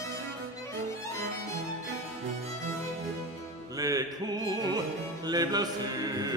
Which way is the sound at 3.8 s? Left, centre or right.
Centre.